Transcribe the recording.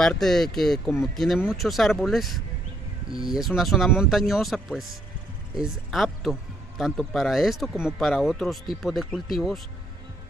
Aparte de que como tiene muchos árboles y es una zona montañosa, pues es apto tanto para esto como para otros tipos de cultivos.